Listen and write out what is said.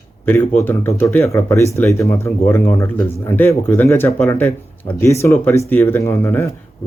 పెరిగిపోతుండటంతో అక్కడ పరిస్థితులు అయితే మాత్రం ఘోరంగా ఉన్నట్లు తెలుస్తుంది. అంటే ఒక విధంగా చెప్పాలంటే ఆ దేశంలో పరిస్థితి ఏ విధంగా ఉందనే.